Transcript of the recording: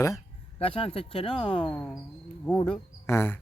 రసం తెచ్చాను 3.